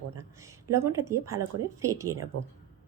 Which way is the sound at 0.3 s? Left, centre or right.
Centre.